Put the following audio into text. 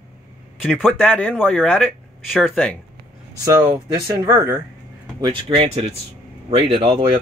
Can you put that in while you're at it? Sure thing. So this inverter, which granted it's rated all the way up